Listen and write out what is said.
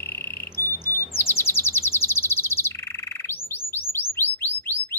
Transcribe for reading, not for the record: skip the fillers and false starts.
(no speech)